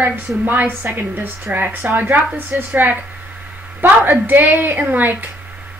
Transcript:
To my second diss track. So I dropped this diss track about a day and like